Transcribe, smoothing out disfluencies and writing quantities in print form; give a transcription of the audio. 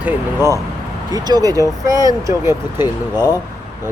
있는 거, 뒤쪽에 저 팬 쪽에 붙어 있는 거.